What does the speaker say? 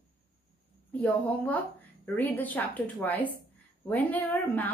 Your homework, read the chapter twice. Whenever ma'am